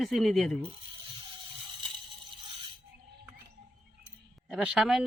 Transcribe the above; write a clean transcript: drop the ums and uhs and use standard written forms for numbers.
চিনি দিয়ে দেবো। এবার সামান্য।